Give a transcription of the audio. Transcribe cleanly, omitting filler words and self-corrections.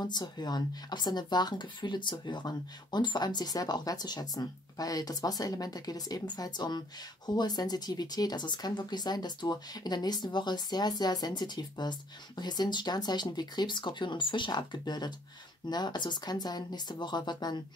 Zu hören, auf seine wahren Gefühle zu hören und vor allem sich selber auch wertzuschätzen. Weil das Wasserelement, da geht es ebenfalls um hohe Sensitivität. Also es kann wirklich sein, dass du in der nächsten Woche sehr, sehr sensitiv bist. Und hier sind Sternzeichen wie Krebs, Skorpion und Fische abgebildet. Ne? Also es kann sein, nächste Woche wird man